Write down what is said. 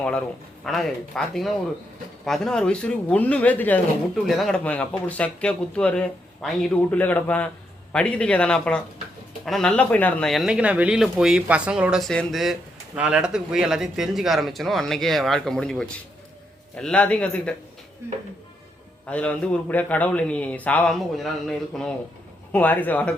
வளருவோம். ஆனால் பார்த்தீங்கன்னா ஒரு 16 வயசு வரைக்கும் ஒன்றுமே தெரியாதுங்க. வீட்டுக்குள்ளே தான் கிடப்பேன். எங்கள் அப்பா பிடிச்சி சக்கையாக குத்துவார், வாங்கிட்டு வீட்டுலேயே கிடப்பேன். படிக்க தெரியாதானே அப்போலாம். ஆனால் நல்ல பையனாக இருந்தேன். என்னைக்கு நான் வெளியில் போய் பசங்களோட சேர்ந்து 4 இடத்துக்கு போய் எல்லாத்தையும் தெரிஞ்சுக்க ஆரம்பிச்சேனோ அன்னைக்கே வாழ்க்கை முடிஞ்சு போச்சு. எல்லாத்தையும் கற்றுக்கிட்டேன். அதில் வந்து உருப்படியாக கடவுளை நீ சாவாமல் கொஞ்ச நாள் இன்னும் இருக்கணும், வாரிசை வாழ.